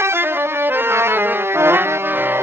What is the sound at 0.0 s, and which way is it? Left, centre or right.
Music, right.